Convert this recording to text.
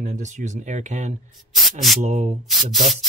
And then just use an air can and blow the dust.